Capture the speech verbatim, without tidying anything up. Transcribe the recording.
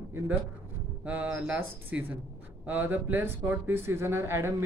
In the uh, last season. Uh, the players bought this season are Adam.